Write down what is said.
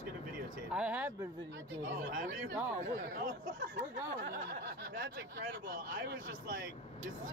Gonna videotape. I have been videotaping. Oh, have you? Oh, we're going. That's incredible. I was just like, this is